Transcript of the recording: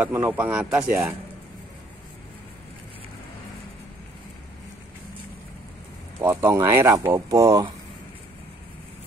Menopang atas ya. Potong air apa-apa.